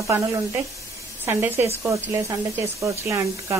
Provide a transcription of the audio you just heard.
పనులు ఉంటే Sunday చేసుకోవచ్చులే, Sunday చేసుకోవచ్చులే అంటుకా.